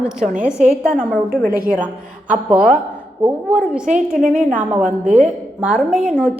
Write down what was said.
ஆரம்பித்தோடனே சேத்தான் நம்மளை விட்டு விலகிறான். அப்போது ஒவ்வொரு விஷயத்திலுமே நாம் வந்து மறுமையை நோக்கி.